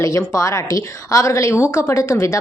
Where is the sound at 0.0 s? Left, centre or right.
Left.